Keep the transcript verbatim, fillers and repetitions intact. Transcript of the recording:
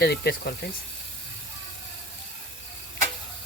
తిప్పేసుకోవాలి friends.